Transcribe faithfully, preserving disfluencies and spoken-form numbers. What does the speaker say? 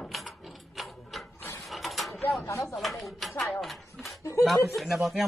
你不要我搞到手了没？不菜哦。那不行了，不这样。